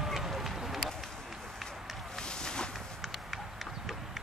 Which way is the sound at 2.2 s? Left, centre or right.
Left.